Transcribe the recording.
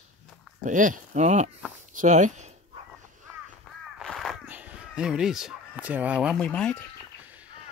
But yeah, alright. So, there it is. That's our R1 we made.